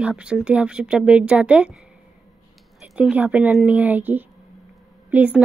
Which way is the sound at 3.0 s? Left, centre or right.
Centre.